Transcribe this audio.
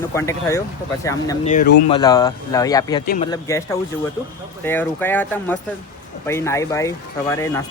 Contact થયો તો પછી અમને એમની રૂમ લઈ આપી હતી, મતલબ ગેસ્ટ હાઉસ જેવું હતું. તે રોકાયા હતા મસ્ત. પછી નાઈ બાઈ સવારે નાસ્તો.